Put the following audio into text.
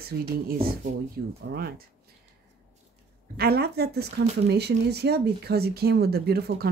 Reading is for you. All right. I love that this confirmation is here because it came with the beautiful